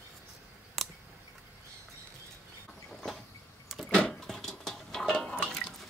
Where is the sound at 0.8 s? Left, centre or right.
Centre.